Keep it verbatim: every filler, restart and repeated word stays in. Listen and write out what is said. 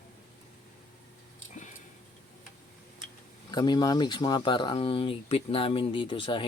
Kami mga migs mga par, ang higpit namin dito sa